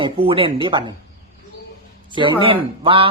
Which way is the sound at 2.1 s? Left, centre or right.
Centre.